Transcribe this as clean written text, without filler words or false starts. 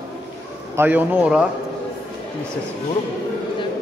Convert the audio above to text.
Ayonora Kilisesi, doğru mu?